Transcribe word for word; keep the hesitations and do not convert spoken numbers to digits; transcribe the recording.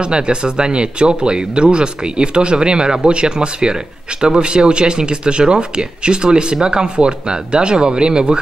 Для создания теплой, дружеской и в то же время рабочей атмосферы, чтобы все участники стажировки чувствовали себя комфортно даже во время выхода.